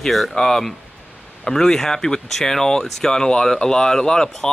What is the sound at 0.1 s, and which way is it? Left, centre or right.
Speech, centre.